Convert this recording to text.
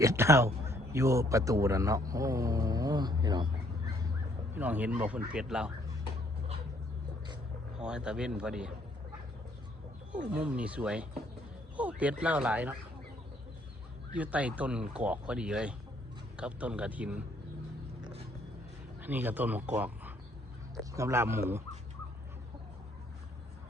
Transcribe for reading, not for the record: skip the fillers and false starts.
เป็ดเราอยู่ประตูนั่นเนาะโอ้ พี่น้อง พี่น้องเห็นบอกคนเป็ดเรา โอ้ยตะเว้นพอดี โอ้มุมนี่สวย โอ้เป็ดเล่าหลายเนาะ อยู่ใต้ต้นกอกพอดีเลย กับต้นกระถิน อันนี้ก็ต้นมะกอก กับลาบหมู